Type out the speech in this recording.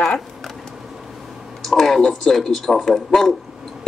Oh, I love Turkish coffee. Well,